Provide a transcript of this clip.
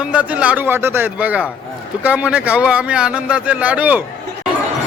आनंदाचे लाडू वाटत आहेत बघा. तुका म्हणे खाऊ आम्ही आनंदाचे लाडू.